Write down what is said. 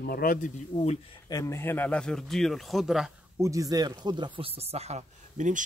المرة دي بيقول ان هنا la verdure الخضرة au désert، الخضرة في وسط الصحراء. بنمشي.